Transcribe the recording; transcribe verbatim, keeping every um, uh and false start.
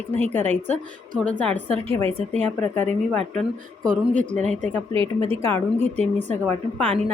नाही करायचं, थोडं जाडसर ठेवायचं. तर ह्या प्रकारे मी वाटण करून घेतलेलं आहे. ते एका प्लेटमध्ये काढून घेते मी सगळं वाटण. पाणी.